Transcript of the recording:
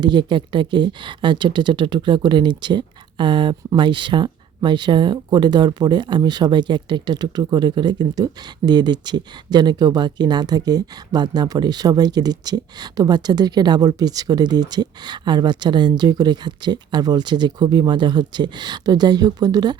এদিকে কেকটাকে ছোট্ট ছোট্ট টুকরা করে নিচ্ছে মাইশা। মাইশা করে দেওয়ার পরে আমি সবাইকে একটা একটা টুকরো করে করে কিন্তু দিয়ে দিচ্ছি, যেন কেউ বাকি না থাকে, বাদ না পড়ে, সবাইকে দিচ্ছি। তো বাচ্চাদেরকে ডাবল পিস করে দিয়েছি, আর বাচ্চারা এনজয় করে খাচ্ছে আর বলছে যে খুবই মজা হচ্ছে। তো যাই হোক বন্ধুরা।